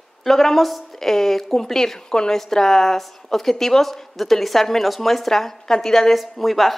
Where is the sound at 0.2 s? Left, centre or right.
Centre.